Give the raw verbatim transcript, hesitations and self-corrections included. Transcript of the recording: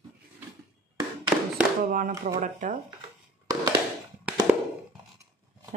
சூப்பர்வான ப்ராடக்டாக.